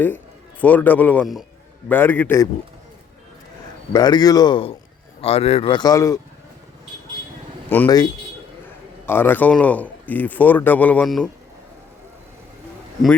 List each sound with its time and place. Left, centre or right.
0.6 s speech: centre
3.9 s speech: centre
7.7 s speech: centre